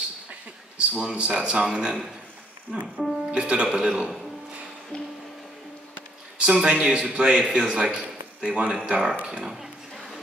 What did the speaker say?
This one sad song, and then, lift it up a little. Some venues we play, it feels like they want it dark, you know.